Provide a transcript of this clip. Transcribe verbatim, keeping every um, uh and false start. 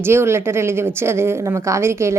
விஜய் ஒரு லெட்டர் எழுதி வச்சு அது நம்ம காவேரி கையில்.